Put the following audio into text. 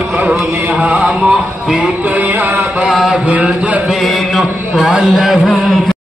كونها فيك يا باهي الجبين ولهم.